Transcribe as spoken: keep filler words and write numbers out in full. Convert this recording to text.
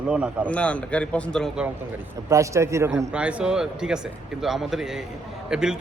না খারাপ? না না, গাড়ি পছন্দ করার মতন গাড়ি। প্রাইসটা কিরকম? প্রাইসও ঠিক আছে, কিন্তু আমাদের এবিলিটি।